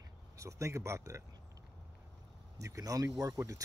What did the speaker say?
So think about that. You can only work with the